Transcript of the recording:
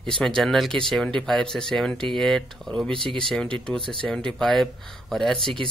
इसमें जनरल की 75 से 78 और ओबीसी की 72 से 75 और एससी की।